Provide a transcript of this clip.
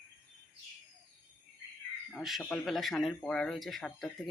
আর সকালবেলা শানের পড়া রয়েছে 7টা থেকে।